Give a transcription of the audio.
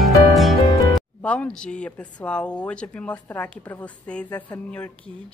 Bom dia, pessoal. Hoje eu vim mostrar aqui pra vocês essa minha orquídea.